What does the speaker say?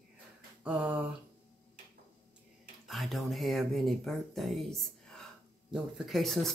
I don't have any birthdays, notifications.